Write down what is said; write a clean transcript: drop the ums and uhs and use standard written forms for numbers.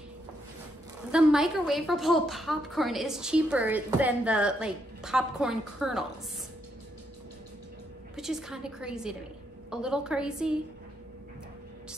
The microwavable popcorn is cheaper than the like popcorn kernels, which is kind of crazy to me. A little crazy.